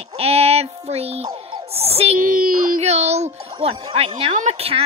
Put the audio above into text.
Every single one. Alright, now I'm a cat.